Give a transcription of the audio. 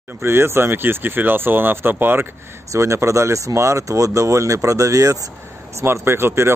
Всем привет, с вами киевский филиал салона «Автопарк». Сегодня продали Смарт, вот довольный продавец. Смарт поехал.